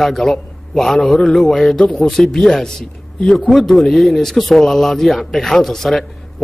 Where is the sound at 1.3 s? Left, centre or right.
Centre.